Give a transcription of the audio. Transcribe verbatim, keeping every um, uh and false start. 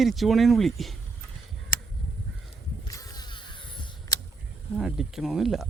തിരിച്ചു പോണേന് പുള്ളി. അടിക്കണമെന്നില്ല.